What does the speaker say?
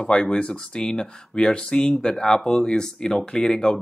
Of iOS 16, we are seeing that Apple is, clearing out